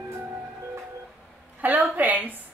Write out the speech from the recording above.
Hello friends.